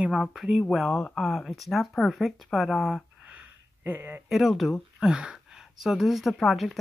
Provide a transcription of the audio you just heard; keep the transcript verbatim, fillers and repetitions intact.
Came out pretty well. Uh, it's not perfect, but uh, it, it'll do. So this is the project.